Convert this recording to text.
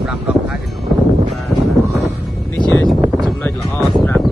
5 10ខែវាលក់ បាទនេះជាចំណុចល្អសម្រាប់។